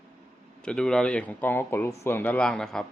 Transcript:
จะดูรายละเอียดของกล้องก็กดรูปเฟืองด้านล่างนะครับ